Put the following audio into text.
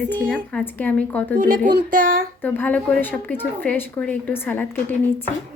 ছিলাম আজকে আমি কত দূরে। তো ভালো করে সব কিছু ফ্রেশ করে একটু সালাদ কেটে নিচ্ছি।